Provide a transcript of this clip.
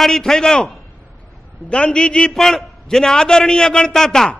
થઈ ગયો. ગાંધીજી પણ જેને આદરણીય ગણતા હતા.